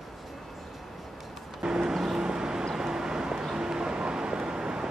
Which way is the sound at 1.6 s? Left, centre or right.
Centre.